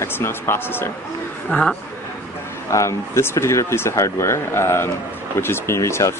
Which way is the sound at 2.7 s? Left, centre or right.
Left.